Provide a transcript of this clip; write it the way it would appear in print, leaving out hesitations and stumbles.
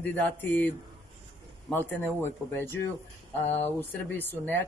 Kandidati maltene uvek pobeđuju. U Srbiji su